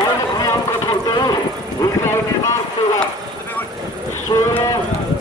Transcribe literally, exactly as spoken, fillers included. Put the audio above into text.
अङ्क थप्दै निर्माण सेवा सोह्र।